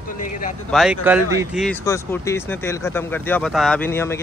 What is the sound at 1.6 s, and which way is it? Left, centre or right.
Speech, centre.